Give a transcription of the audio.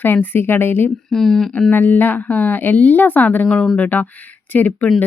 Fancy കടയിൽ നല്ല എല്ലാ സാധനങ്ങളും ഉണ്ട് കേട്ടോ. ചെരുപ്പുണ്ട്.